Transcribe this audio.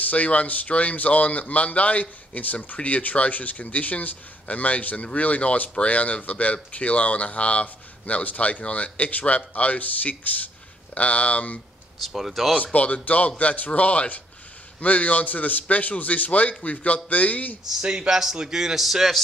Sea Run streams on Monday in some pretty atrocious conditions and managed a really nice brown of about 1.5 kilos, and that was taken on an X-Rap 06 Spotted dog. Spotted dog, that's right. Moving on to the specials this week, we've got the Seabass Laguna Surf.